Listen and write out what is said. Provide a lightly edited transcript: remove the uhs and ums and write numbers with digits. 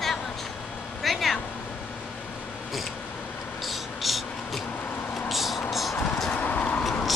That much. Right now.